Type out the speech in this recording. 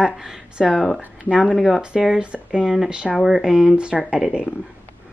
So now I'm gonna go upstairs and shower and start editing.